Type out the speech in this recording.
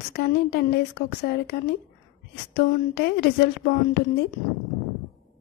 కానీ 10 డేస్కి ఒకసారి కానీ ఇస్తూ ఉంటే రిజల్ట్ బాగుంటుంది.